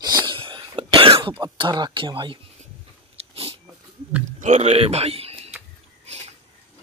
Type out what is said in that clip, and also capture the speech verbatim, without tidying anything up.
पत्थर रखे हैं भाई। अरे भाई।